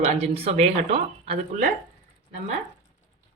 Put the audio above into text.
5 நிமிஷம் வேகட்டும். அதுக்குள்ளே நம்ம